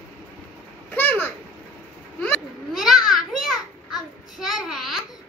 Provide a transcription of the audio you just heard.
खमन। मेरा आखिरी अक्षर है।